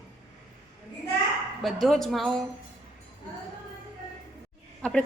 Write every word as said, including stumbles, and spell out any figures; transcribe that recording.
બધો જ માવો આપણે.